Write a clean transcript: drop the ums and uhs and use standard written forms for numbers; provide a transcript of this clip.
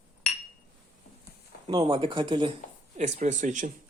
Normalde kaliteli espresso için.